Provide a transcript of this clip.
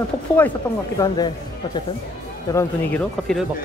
폭포가 있었던 것 같기도 한데 어쨌든 이런 분위기로 커피를 먹.